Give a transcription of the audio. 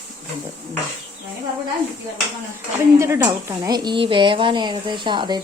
അപ്പം എന്റെ ഒരു ഡൗട്ടാണ്, ഈ വേവാൻ ഏകദേശം അതായത്.